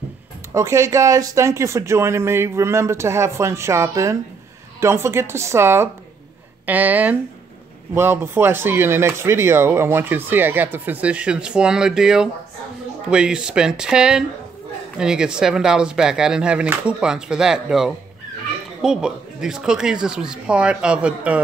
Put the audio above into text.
Okay, guys, thank you for joining me. Remember to have fun shopping. Don't forget to sub. And, well, before I see you in the next video, I want you to see I got the Physicians Formula deal where you spend 10 and you get $7 back. I didn't have any coupons for that, though. Ooh, but these cookies, this was part of a